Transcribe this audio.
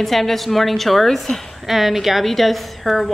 And Sam does morning chores, and Gabby does her